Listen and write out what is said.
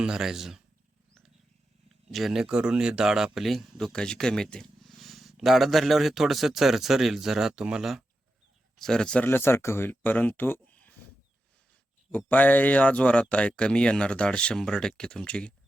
धरायचं, जेणेकरून ही दाढ आपली दुखायची कमी येते. दाढ धरल्यावर हे थोडंसं चरचरेल, जरा तुम्हाला चरचरल्यासारखं होईल, परंतु उपाय हा जोरात आहे, कमी येणार दाढ 100% तुमची.